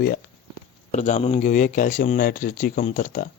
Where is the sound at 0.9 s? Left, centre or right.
Left.